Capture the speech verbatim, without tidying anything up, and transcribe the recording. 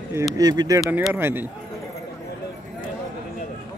এই ভিডিওটা নেওয়ার হয়নি।